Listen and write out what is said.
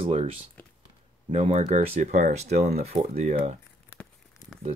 Sizzlers. Nomar Garciaparra still in the